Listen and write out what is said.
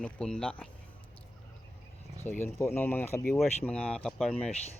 Pinupunla. So yun po, no, mga ka-viewers, mga ka-farmers.